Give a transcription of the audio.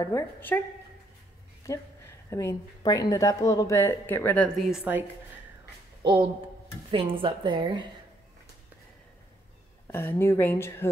Hardware, sure. Yeah, I mean, brighten it up a little bit, get rid of these like old things up there. New range hood.